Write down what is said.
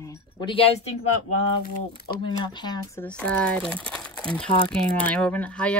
What do you guys think about while we're opening up packs to the side and talking while I open it? How you